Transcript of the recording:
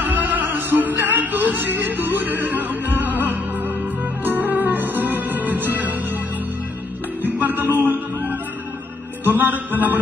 Sufletul și durerea mea. Din partea lui Dolar de la.